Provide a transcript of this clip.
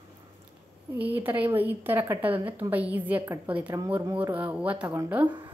ಈ ಥರ ಕಟ್ಟೋದಂದರೆ ತುಂಬ ಈಸಿಯಾಗಿ ಕಟ್ಬೋದು. ಈ ಥರ ಮೂರು ಮೂರು ಹೂವು ತಗೊಂಡು.